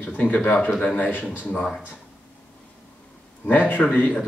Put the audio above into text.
To think about your donation tonight. Naturally, a